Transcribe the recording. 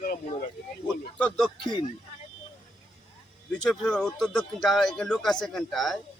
উত্তর দক্ষিণ 224 উত্তর দক্ষিণ যারা এখানে লোক আছে এখানটায়।